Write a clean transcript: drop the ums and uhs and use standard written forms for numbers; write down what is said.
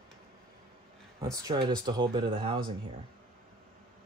Let's try just a whole bit of the housing here.